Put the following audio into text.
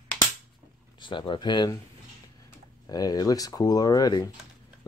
Snap our pin. Hey, it looks cool already.